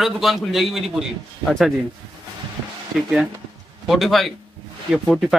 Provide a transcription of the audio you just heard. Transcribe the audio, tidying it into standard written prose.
दुकान खुल जाएगी मेरी पूरी। अच्छा जी, ठीक है। 45। ये 45।